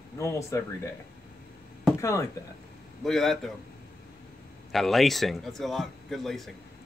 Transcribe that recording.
Almost every day. Kind of like that. Look at that, though. That lacing. That's a lot. Good lacing.